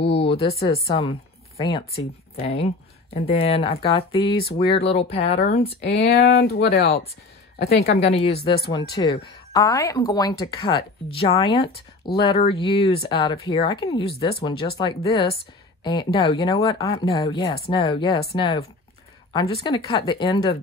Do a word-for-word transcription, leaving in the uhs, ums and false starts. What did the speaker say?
Ooh, this is some fancy thing. And then I've got these weird little patterns. And what else? I think I'm gonna use this one too. I am going to cut giant letter U's out of here. I can use this one just like this. And no, you know what? I'm no, yes, no, yes, no. I'm just gonna cut the end of